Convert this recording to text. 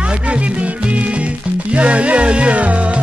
I get it, baby. Yeah.